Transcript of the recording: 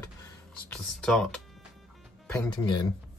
To start painting in.